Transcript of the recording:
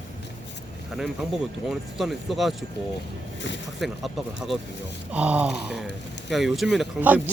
다른 방법을 동원 수단을 써가지고 이렇게 학생을 압박을 하거든요. 아. 예. 그냥 요즘에는 강제.